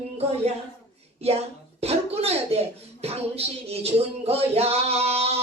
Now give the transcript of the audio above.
거야. 야, 바로 끊어야 돼. 당신이 준 거야.